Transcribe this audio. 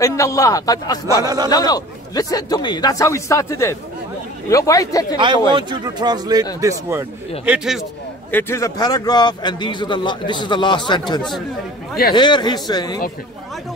إن الله قد أخبر. لا، لا، لا، No. Listen to me. That's how he started it. Why taking it away? I want you to translate this word. Yeah. It is a paragraph, and this is the last sentence. Yes. Here he's saying, Okay.